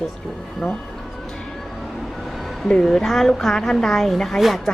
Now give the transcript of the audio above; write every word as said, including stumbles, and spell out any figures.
อยู่เนาะ หรือถ้าลูกค้าท่านใดนะคะ อยากจะ